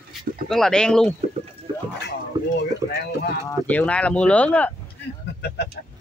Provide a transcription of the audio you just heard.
Rất là đen luôn. Chiều nay là mưa lớn đó.